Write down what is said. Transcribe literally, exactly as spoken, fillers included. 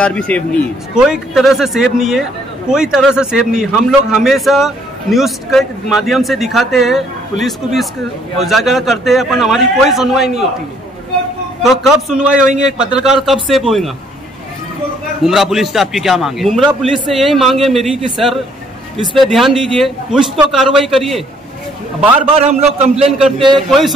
भी सेफ नहीं है। कोई तरह से सेफ नहीं है, कोई तरह से सेफ नहीं है। हम लोग हमेशा न्यूज़ के माध्यम से दिखाते हैं, पुलिस को भी इसको उजागर करते हैं, अपन हमारी कोई सुनवाई नहीं होती है। तो कब सुनवाई होंगे, एक पत्रकार कब सेफ होएगा? मुंब्रा पुलिस से आपकी क्या मांग है? मुंब्रा पुलिस से यही मांग है मेरी कि सर इस पे ध्यान दीजिए, कुछ तो कार्रवाई करिए। बार बार हम लोग कंप्लेन करते हैं, कोई।